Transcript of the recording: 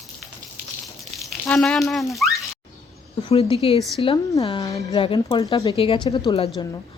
আর নয়, আর নয়, আর নয়। দুপুরের দিকে এসেছিলাম ড্রাগন ফলটা পেকে গেছে এটা তোলার জন্য।